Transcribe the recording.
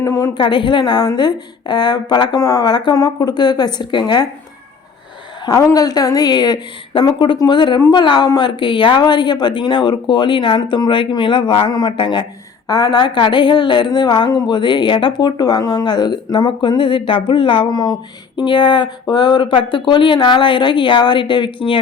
2-3 கடைகளை நான் வந்து வழக்கமாக கொடுக்கறதுக்கு வச்சுருக்கேங்க. அவங்கள்ட்ட வந்து நம்ம கொடுக்கும்போது ரொம்ப லாபமாக இருக்குது. வியாபாரிகள் பார்த்திங்கன்னா ஒரு கோழி 450 ரூபாய்க்கு மேலே வாங்க மாட்டாங்க. ஆனால் கடைகளில் இருந்து வாங்கும்போது எடை போட்டு வாங்குவாங்க. அது நமக்கு வந்து இது டபுள் லாபமாகும். நீங்கள் ஒரு 10 கோழியை 4000 ரூபாய்க்கு வியாபாரிகிட்ட விற்கிங்க.